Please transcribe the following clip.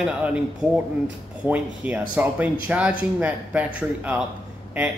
An important point here. So I've been charging that battery up at